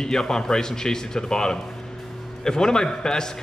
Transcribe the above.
You up on price and chase you to the bottom. If one of my best